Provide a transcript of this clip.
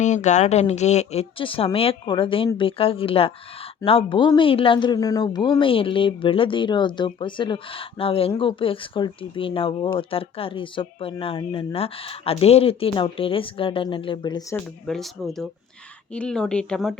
ಗಾರ್ಡನ್ಗೆ ಹೆಚ್ಚು ಸಮಯ ಕೊಡೋದೇನು ಬೇಕಾಗಿಲ್ಲ. ನಾವು ಭೂಮಿ ಇಲ್ಲಾಂದ್ರೂ ಭೂಮಿಯಲ್ಲಿ ಬೆಳೆದಿರೋದು ಫಸಲು ನಾವು ಹೆಂಗೆ ಉಪಯೋಗಿಸ್ಕೊಳ್ತೀವಿ ನಾವು ತರಕಾರಿ, ಸೊಪ್ಪನ್ನು, ಹಣ್ಣನ್ನು, ಅದೇ ರೀತಿ ನಾವು ಟೆರೇಸ್ ಗಾರ್ಡನಲ್ಲಿ ಬೆಳೆಸ್ಬೋದು. ಇಲ್ಲಿ ನೋಡಿ, ಟೊಮೆಟೊ.